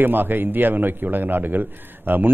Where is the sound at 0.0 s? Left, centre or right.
Right.